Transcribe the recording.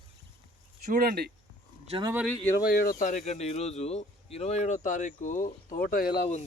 చూడండి, జనవరి 27వ తారీఖు అండి. ఈరోజు 27వ తారీఖు తోట ఎలా ఉంది?